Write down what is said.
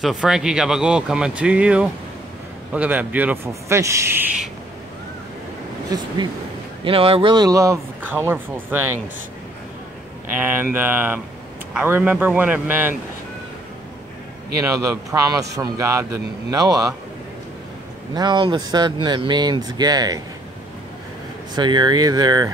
So Frankie Gabagool coming to you. Look at that beautiful fish. Just be, you know, I really love colorful things. And I remember when it meant, you know, the promise from God to Noah. Now all of a sudden it means gay. So you're either